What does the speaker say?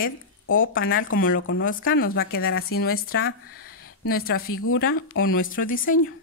O panal, como lo conozcan, nos va a quedar así nuestra figura o nuestro diseño.